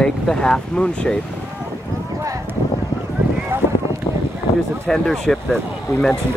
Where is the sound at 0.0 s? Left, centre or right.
Centre.